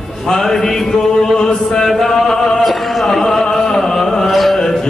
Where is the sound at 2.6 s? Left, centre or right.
Centre.